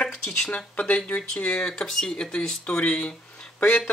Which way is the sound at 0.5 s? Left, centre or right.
Left.